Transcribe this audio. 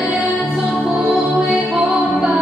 Den som får mig hoppa.